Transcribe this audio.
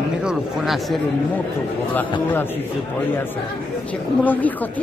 Primero lo fueron a hacer en moto por las dudas si se podía hacer. O sea, como los viejos.